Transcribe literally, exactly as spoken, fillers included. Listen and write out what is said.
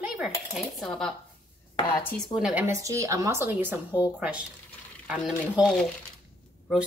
Flavor. Okay, so about a teaspoon of M S G. I'm also gonna use some whole crushed, um, I mean whole.